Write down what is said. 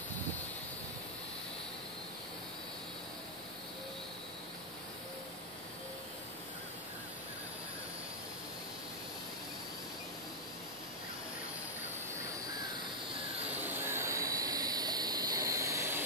(no speech)